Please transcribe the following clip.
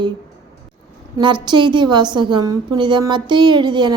நற்செய்தி வாசகம். புனித மத்தேயு எழுதிய.